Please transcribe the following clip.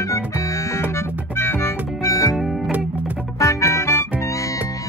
(no speech)